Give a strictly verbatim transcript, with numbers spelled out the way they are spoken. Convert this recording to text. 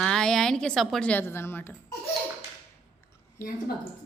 ఆయనకి సపోర్ట్ చేస్తుంది అనమాట. ఎంత బాగా.